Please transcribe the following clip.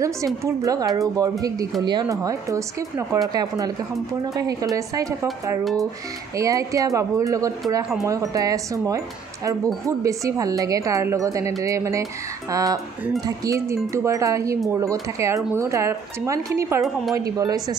একদম চিম্পুল ব্লগ আৰু বৰ বিশেষ দীঘলীয়াও নহয়, তো স্কিপ নকৰাকৈ আপোনালোকে সম্পূৰ্ণকৈ শেষলৈ চাই থাকক। আৰু এয়া এতিয়া বাবুৰ লগত পূৰা সময় কটাই আছোঁ মই, আৰু বহুত বেছি ভাল লাগে তাৰ লগত এনেদৰে মানে থাকি দিনটো। বাৰু তাৰ সি মোৰ লগত থাকে আৰু ময়ো তাৰ যিমানখিনি পাৰোঁ সময় দিবলৈ চেষ্টা।